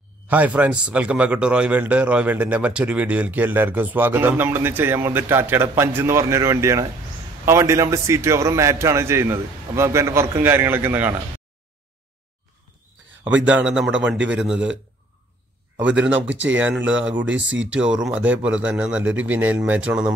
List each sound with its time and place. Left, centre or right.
0.3 s a man's voice: centre
13.5 s speech: centre
15.8 s a man's voice: centre
17.3 s speech: right
17.7 s a man's voice: centre